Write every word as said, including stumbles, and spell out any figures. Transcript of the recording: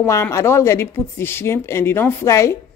Warm, I don already put the shrimp and they don't fry.